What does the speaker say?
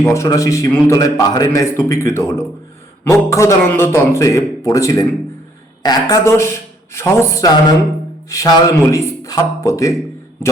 ভস্মরাশি শিমুলতলায় পাহাড়ের ন্যায় স্তূপীকৃত হল। মোক্ষদানন্দ তন্ত্রে পড়েছিলেন, একাদশ সহস্রানাং শালমলি স্থাপত্যে।